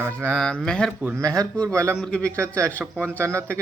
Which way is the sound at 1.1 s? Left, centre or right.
Right.